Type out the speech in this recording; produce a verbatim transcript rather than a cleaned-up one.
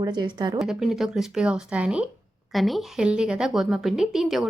కూడా చేస్తారు. మైదాపిండితో క్రిస్పీగా వస్తాయని, కానీ హెల్దీ కదా గోధుమ పిండి, దీంతో.